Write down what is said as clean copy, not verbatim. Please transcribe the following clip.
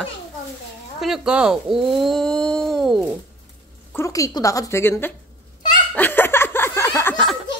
건데요. 그니까, 오. 그렇게 입고 나가도 되겠는데?